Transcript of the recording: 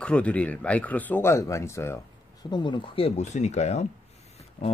Drill, micro saw가 많이 써요. 소동물은 크게 못 쓰니까요.